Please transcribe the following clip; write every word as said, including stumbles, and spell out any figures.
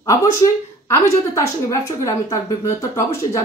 অবশ্যই আমি যদি তার সঙ্গে ব্যবসা করি, আমি তার ভেতরটা অবশ্যই জানবো।